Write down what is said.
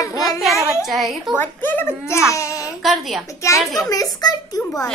बहुत प्यारा बच्चा है ये तो, बहुत प्यारा बच्चा है। कर दिया, मैं को मिस करती हूँ बहुत।